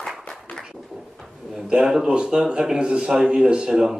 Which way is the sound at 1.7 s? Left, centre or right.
Centre.